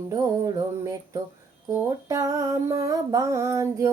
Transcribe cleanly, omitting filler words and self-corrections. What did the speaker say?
હિંડોળો મેં તો કોટામાં બાંધ્યો.